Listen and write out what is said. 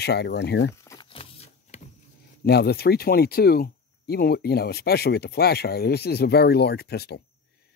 Hider on here. Now the 322, even, you know, especially with the flash hider, this is a very large pistol.